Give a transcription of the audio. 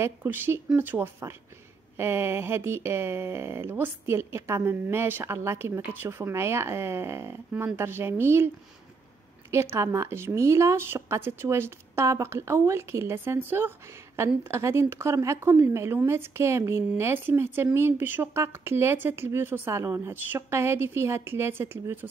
كلشي متوفر. هذه الوسط ديال الإقامة ما شاء الله كما كتشوفوا معايا، منظر جميل، اقامه جميلة. الشقة تتواجد في الطابق الأول، كاين l'ascenseur. غادي نذكر معكم المعلومات كاملين. الناس اللي مهتمين بشقق ثلاثة البيوت وصالون، هاد الشقة هذه فيها ثلاثة البيوت.